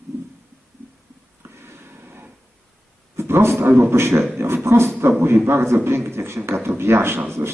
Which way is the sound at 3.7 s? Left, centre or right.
Right.